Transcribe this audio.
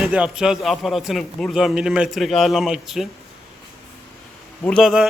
De yapacağız. Aparatını burada milimetrik ayarlamak için. Burada da.